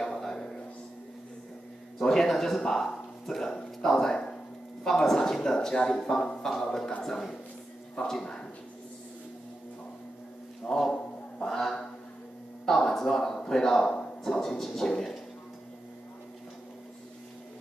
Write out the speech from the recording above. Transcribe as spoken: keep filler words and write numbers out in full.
法大家有。首先呢，就是把这个倒在放了茶青的加力放放到这缸上面，放进来，然后把它倒满之后呢，推到炒青机前面。